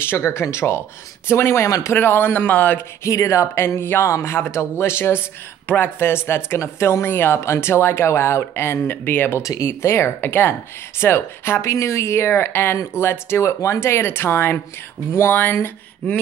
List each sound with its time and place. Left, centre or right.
0.0 s speech: left
2.0 s speech: left
3.0 s speech: left
9.6 s speech: left